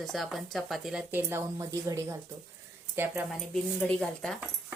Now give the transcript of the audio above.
जसं आपण चपातीला तेल लावून मधी घडी घालतो त्याप्रमाणे बिनघडी घालता.